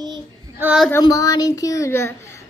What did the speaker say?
All the morning to the.